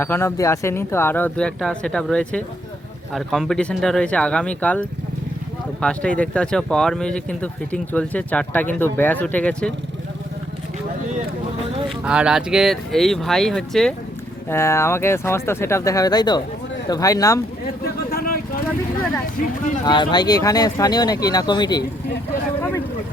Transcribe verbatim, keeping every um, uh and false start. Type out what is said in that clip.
এখন অবধি আসেনি, তো আরও দু একটা সেট রয়েছে। আর কম্পিটিশনটা রয়েছে আগামীকাল। তো ফার্স্টেই দেখতে পাচ্ছ পাওয়ার মিউজিক কিন্তু ফিটিং চলছে, চারটা কিন্তু ব্যাস উঠে গেছে। আর আজকের এই ভাই হচ্ছে আহ, আমাকে সমস্ত সেট দেখাবে, তাই তো? তো ভাইয়ের নাম? আর ভাই কি এখানে স্থানীয় নাকি না কমিটি?